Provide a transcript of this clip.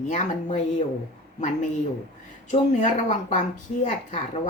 เงี้ยมันมีอยู่ มันมีอยู่ ช่วงนี้ระวังความเครียดค่ะระวัง